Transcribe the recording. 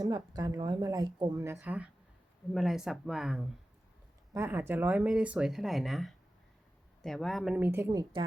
สำหรับการร้อยมาลัยกลมนะคะ เป็นมาลัยสับหว่าง ป้าอาจจะร้อยไม่ได้สวยเท่าไหร่นะ แต่ว่ามันมีเทคนิคการ